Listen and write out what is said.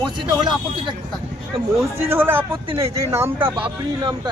মসজিদে হলে আপত্তিটা কোথায়? মসজিদ হলে আপত্তি নেই, যে নামটা বাবরি নামটা।